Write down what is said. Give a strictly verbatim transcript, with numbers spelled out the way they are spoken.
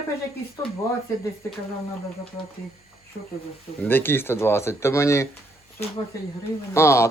Тебе ж якісь сто двадцять десь ти казав, треба заплатити. Що то за сто двадцять? Які сто двадцять? То мені. сто двадцять гривень. А,